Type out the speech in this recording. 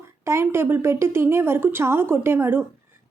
Time table పెట్టి తినే వరకు చావ కొట్టేవాడు.